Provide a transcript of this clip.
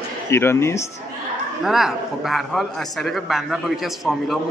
ایران نیست؟ نه، خب به هر حال از طریق بندر خب یکی از فامیلامون.